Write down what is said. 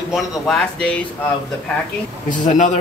One of the last days of the packing. This is another